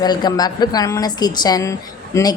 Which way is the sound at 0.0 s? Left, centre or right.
Centre.